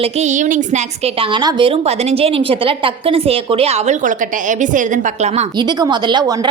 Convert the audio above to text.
Evening snacks கேட்டாங்கன்னா வெறும் 15 நிமிஷத்தில் டக்குன்னு செய்யக்கூடிய அவல் கொழுக்கட்டை எப்படி செய்யறதுன்னு பார்க்கலாமா? இதுக்கு முதல்ல 1.5